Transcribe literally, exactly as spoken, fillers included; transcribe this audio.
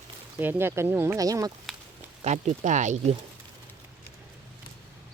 แขวนยากันยุงมันก็ยังมา กัดอยู่ตาอีกอยู่